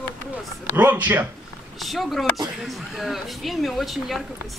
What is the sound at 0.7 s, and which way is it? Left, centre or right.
Speech, right.